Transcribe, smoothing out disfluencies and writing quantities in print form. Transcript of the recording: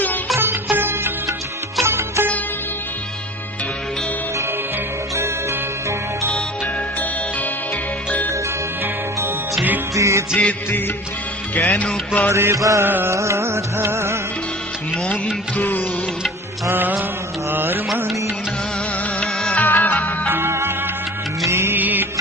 যেতে যেতে কেন পরে বাধা, মন তো আর মানে না।